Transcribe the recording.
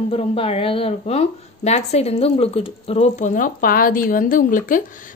ரொம்ப ரொம்ப அழகாக இருக்கும். பேக் சைடு வந்து உங்களுக்கு ரோப் வந்துடும். பாதி வந்து உங்களுக்கு.